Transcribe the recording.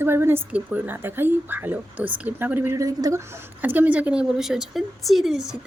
পারবে না, স্কিপ করে না দেখাই ভালো। তো স্কিপ না করে ভিডিওটা দেখতে থাকো। আজকে আমি যাকে নিয়ে বলবো সে হচ্ছে জিৎ।